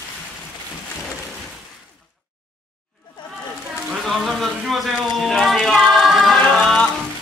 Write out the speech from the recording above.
그래서 감사합니다. 조심하세요. 조심하세요.